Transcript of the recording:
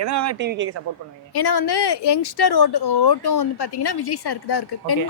எதனால டிவிகேக்கு சப்போர்ட் பண்ணுவீங்க? ஏன்னா வந்து யங்ஸ்டர் ஓட்டும் வந்து பார்த்தீங்கன்னா விஜய் சாருக்கு தான் இருக்கு.